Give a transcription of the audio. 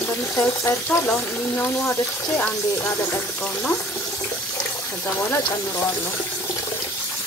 እንደምታዩት ጸድቷል። አሁን ይሄኛውን ውሃ ደፍቼ አንዴ አለቀልቀውና ከዛ በኋላ ጨምረዋለሁ።